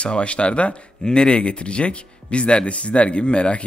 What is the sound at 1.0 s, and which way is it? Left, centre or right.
Speech, left.